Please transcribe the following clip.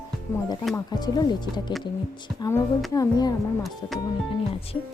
ময়দাটা মাখা ছিল, লেচিটা কেটে নিচ্ছি। আমরা বলতে আমি আর আমার মাসতুতো বোন এখানে আছি।